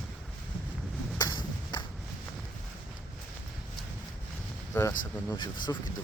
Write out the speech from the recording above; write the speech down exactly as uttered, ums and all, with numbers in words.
Zaraz ja będą się wsówki do